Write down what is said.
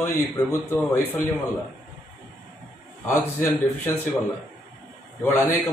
ఈ ప్రభుత్వ వైఫల్యం వల్ల, ఆక్సిజన్ డెఫిషియన్సీ వల్ల ఇవాళ అనేక